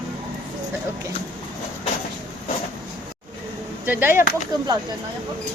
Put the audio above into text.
Ok. Cov dawb yog pob kws nplaum, cov no yog pob kws.